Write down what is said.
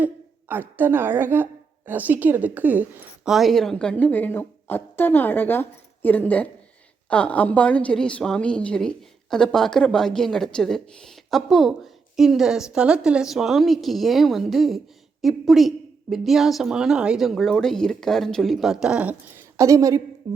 அத்தனை அழகாக ரசிக்கிறதுக்கு 1000 கண்ணு வேணும். அத்தனை அழகாக இருந்தார். அம்பாளும் சரி சுவாமியும் சரி, அதை பார்க்குற பாக்கியம் கிடச்சிது. அப்போது இந்த ஸ்தலத்தில் சுவாமிக்கு ஏன் வந்து இப்படி வித்தியாசமான ஆயுதங்களோடு இருக்காருன்னு சொல்லி பார்த்தா, அதே மாதிரி.